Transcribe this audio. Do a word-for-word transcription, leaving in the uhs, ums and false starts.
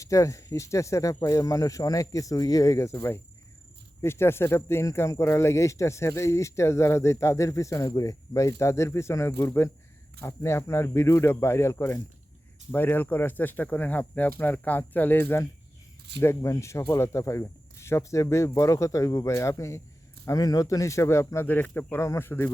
Star star set up মানুষ অনেক কিছু ইয়ে হয়ে গেছে ভাই। Star set up income করার লাগে star set star যারা দেয় তাদের পিছনে ঘুরে ভাই, তাদের পিছনে ঘুরবেন। আপনি আপনার ভিডিওটা ভাইরাল করেন, ভাইরাল করার চেষ্টা করেন, আপনি আপনার কাজ চালিয়ে যান, দেখবেন সফলতা পাইবেন। সবচেয়ে বড় কথা হইব ভাই, আপনি আমি নতুন হিসাবে আপনাদের একটা পরামর্শ দিব।